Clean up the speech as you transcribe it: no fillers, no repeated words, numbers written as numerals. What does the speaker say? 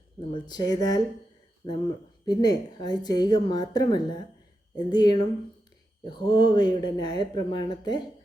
നമ്മൾ ചെയ്താൽ നമ്മൾ പിന്നെ അത് ചെയ്യുക മാത്രമല്ല, എന്തു ചെയ്യണം? യഹോവയുടെ ന്യായപ്രമാണത്തെ.